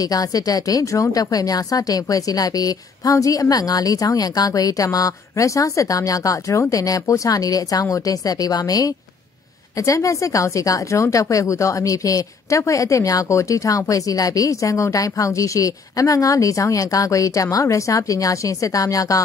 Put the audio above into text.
ကစစ်တပ်တွင် drone တပ်ဖွဲ့များစတင်ဖွဲ့စည်းလိုက်ပြီး ဖောင်ကြီးအမှတ်5လေကြောင်းရန်ကာကွယ်ရေးတပ်မှ ရုရှားစစ်သားများက drone တင်တဲ့ပို့ချနေတဲ့အကြောင်းကိုတင်ဆက်ပေးပါမယ်။ အကြမ်းဖက်စစ်ကောင်စီက drone တပ်ဖွဲ့ဟူသောအမည်ဖြင့် တပ်ဖွဲ့အသစ်များကိုတည်ထောင်ဖွဲ့စည်းလိုက်ပြီး ရန်ကုန်တိုင်းဖောင်ကြီးရှိအမှတ်5လေကြောင်းရန်ကာကွယ်ရေးတပ်မှ ရုရှားပညာရှင်စစ်သားများက